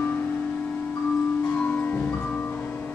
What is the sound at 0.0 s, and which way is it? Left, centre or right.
Music, left.